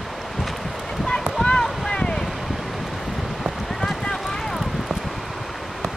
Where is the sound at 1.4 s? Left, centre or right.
Left.